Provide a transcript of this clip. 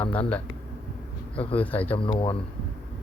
ามนั้นแหละ ก็คือใส่จำนวน